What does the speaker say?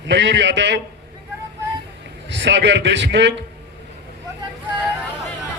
Mayur Yadav, Sagar Deshmukh.